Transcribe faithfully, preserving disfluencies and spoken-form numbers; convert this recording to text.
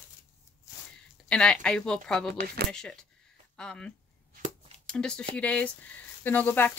And I, I will probably finish it um, in just a few days. Then I'll go back.